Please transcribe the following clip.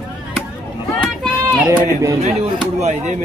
நிறைய வாட்டி போயிருக்கேன். ஒரு கொடுவா இதே.